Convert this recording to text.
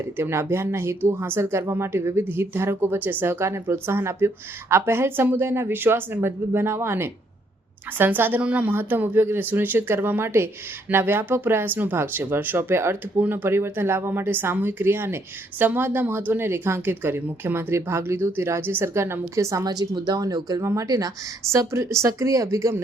તેમણે અભિયાનના હેતુઓ હાંસલ કરવા માટે વિવિધ હિતધારકો વચ્ચે સહકારને પ્રોત્સાહન આપ્યું. આ પહેલ સમુદાયના વિશ્વાસને મજબૂત બનાવવા અને સંસાધનોના મહત્તમ ઉપયોગને સુનિશ્ચિત કરવા માટેના વ્યાપક પ્રયાસનો ભાગ છે. વર્કશોપે અર્થપૂર્ણ પરિવર્તન લાવવા માટે સામૂહિક ક્રિયા અને સંવાદના મહત્વને રેખાંકિત કર્યું. મુખ્યમંત્રીએ ભાગ લીધો તે રાજ્ય સરકારના મુખ્ય સામાજિક મુદ્દાઓને ઉકેલવા માટેના સક્રિય અભિગમને.